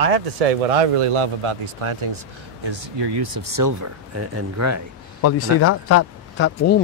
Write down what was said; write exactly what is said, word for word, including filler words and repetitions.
I have to say, what I really love about these plantings is your use of silver and, and gray. Well, you see, that, that, that almost